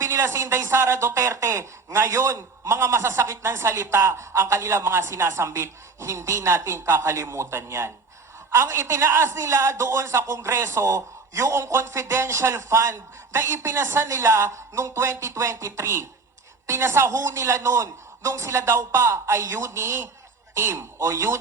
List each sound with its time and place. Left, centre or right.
0.0 s a woman's voice: right